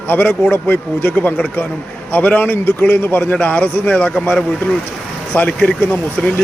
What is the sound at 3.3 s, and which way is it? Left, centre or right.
Speech, left.